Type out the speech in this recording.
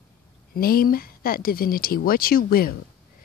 Name that divinity what you will.